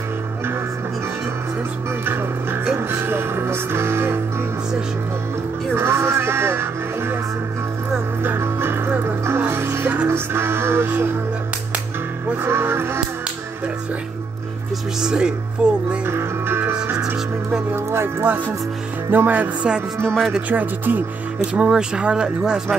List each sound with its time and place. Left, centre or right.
2.7 s music: right
5.8 s music: right
8.2 s music: right
12.4 s music: right
15.0 s speech: centre
16.1 s music: right
16.9 s music: centre
17.7 s music: right
20.4 s speech: right
21.5 s speech: centre